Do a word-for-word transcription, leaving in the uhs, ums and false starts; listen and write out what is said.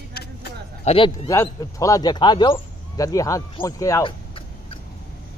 अरे जरा थोड़ा दिखा दो, जल्दी हाथ पहुंच के आओ।